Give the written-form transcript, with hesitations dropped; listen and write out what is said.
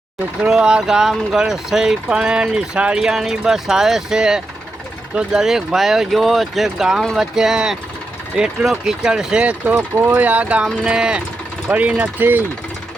મિત્રો, આ ગામ ગળસઈ પણ નિશાળિયાની બસ આવે છે, તો દરેક ભાઈઓ જુઓ છે, ગામ વચ્ચે એટલો કીચડ છે તો કોઈ આ ગામને પડી નથી.